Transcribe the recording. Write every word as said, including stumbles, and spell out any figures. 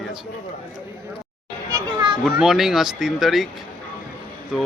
আছে। Good morning, আজ তিন তারিখ। তো।